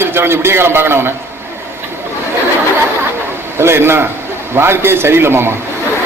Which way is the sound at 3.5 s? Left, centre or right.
Right.